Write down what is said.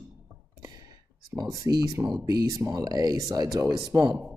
Small c, small b, small a, sides are always small.